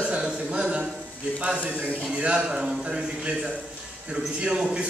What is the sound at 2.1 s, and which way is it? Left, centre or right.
Speech, right.